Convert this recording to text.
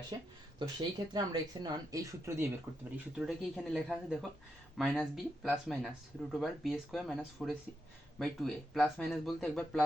আসে। তো সেই ক্ষেত্রে আমরা এক্সের মান এই সূত্র দিয়ে বের করতে পারি। এই সূত্রটা কি এখানে লেখা আছে দেখো, minus b plus minus root over b square minus 4ac by 2a। Plus minus বলতে একবার প্লাস।